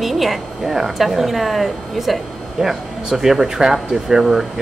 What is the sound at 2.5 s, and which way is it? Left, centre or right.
Speech, centre.